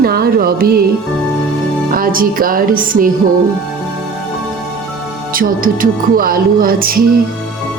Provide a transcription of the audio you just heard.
না রবে আজিকার স্নেহ। যতটুকু আলো আছে।